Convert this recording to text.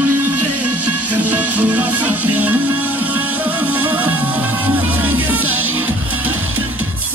कर लो थोड़ा सा प्यार।